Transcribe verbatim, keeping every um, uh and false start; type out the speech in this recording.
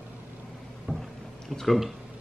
It's good.